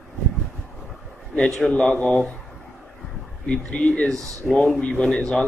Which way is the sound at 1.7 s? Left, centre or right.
Left.